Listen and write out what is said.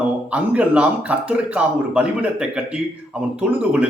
அங்கெல்லாம் கர்த்தருக்காக ஒரு பலிபீடத்தை கட்டி அவன் தொழுது கொள்ளுகிறான்.